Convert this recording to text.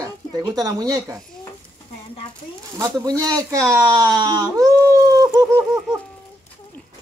¿Te gusta la muñeca? ¡Más tu muñeca!